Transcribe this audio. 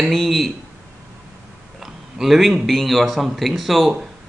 Any living being or something. So